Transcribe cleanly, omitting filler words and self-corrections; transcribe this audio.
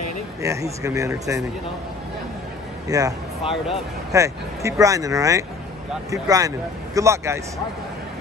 Yeah, he's going to be entertaining. You know. Yeah. Fired up. Hey, keep grinding, all right? Keep grinding. Good luck, guys.